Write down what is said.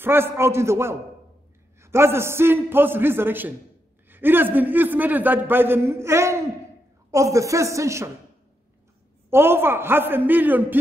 Thrust out in the world. That's the scene post-resurrection. It has been estimated that by the end of the first century, over 500,000